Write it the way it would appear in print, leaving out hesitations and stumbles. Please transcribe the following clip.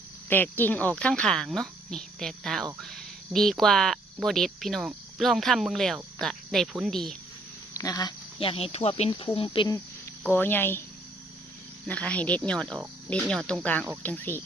แตกกิ่งออกทางข้างเนาะ นี่แตกตาออก ดีกว่าบ่เด็ดพี่น้อง ลองทำเบิ่งแล้วก็ได้ผลดีนะคะ อยากให้ถั่วเป็นพุ่มเป็นกอใหญ่นะคะ ให้เด็ดยอดออก เด็ดยอดตรงกลางออกจั่งซี้